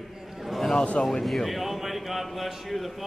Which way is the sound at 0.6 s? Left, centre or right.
Centre.